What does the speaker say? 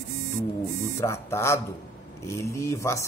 do tratado, ele vá.